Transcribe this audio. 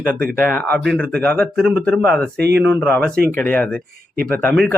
கற்றுக்கிட்டேன் அப்படின்றதுக்காக திரும்ப திரும்ப அதை செய்யணுன்ற அவசியம் கிடையாது. இப்போ தமிழ்.